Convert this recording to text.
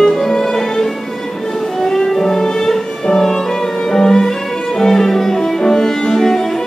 (no speech)